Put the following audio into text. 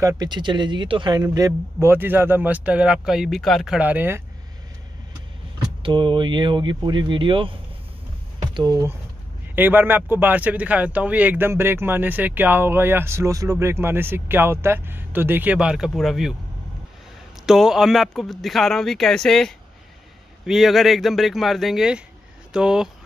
Car पीछे चले जाएगी। तो हैंड ब्रेक बहुत ही ज़्यादा मस्त है अगर आप कहीं भी कार खड़ा रहे हैं। तो ये होगी पूरी वीडियो। तो एक बार मैं आपको बाहर से भी दिखा देता हूँ भी एकदम ब्रेक मारने से क्या होगा या slow slow break मारने से क्या होता है। तो देखिए बाहर का पूरा व्यू। तो अब मैं आपको दिखा रहा हूँ भी कैसे भी अगर एकदम ब्रेक मार देंगे तो।